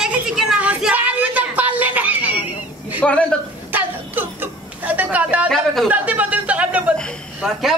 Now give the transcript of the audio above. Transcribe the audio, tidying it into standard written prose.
देखै छी केना होशियार। अरे त पल्ले नहीं पढ़ले त तू तू त कहता दादी बदल तो हमने बदल। क्या?